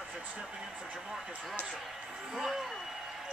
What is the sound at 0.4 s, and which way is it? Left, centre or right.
Speech, right.